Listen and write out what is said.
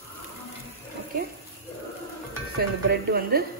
okay, so இந்த bread வந்து